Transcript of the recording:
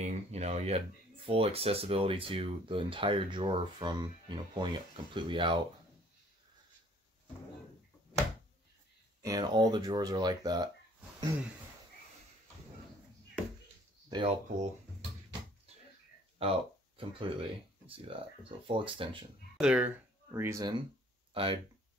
You know, you had full accessibility to the entire drawer from, you know, pulling it completely out. And all the drawers are like that. They all pull out completely. You see that? So full extension. Another reason I